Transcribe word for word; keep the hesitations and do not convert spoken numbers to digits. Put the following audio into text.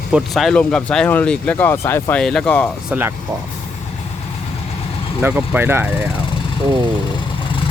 ปลดสายลมกับสายไฮดรอลิก แล้วก็สายไฟแล้วก็สลักออก แล้วก็ไปได้แล้ว โอ้